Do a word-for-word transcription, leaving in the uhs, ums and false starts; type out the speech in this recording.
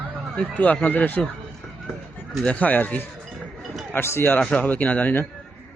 একটু আপনাদের একটু দেখায় আর কি। আসছি, আর আসা হবে কিনা জানি না।